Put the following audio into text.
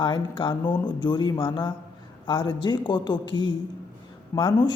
আইন কানুন, জরিমানা, আর যে কত কী। মানুষ।